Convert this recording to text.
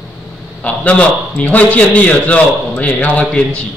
好，那么你会建立了之后，我们也要会编辑。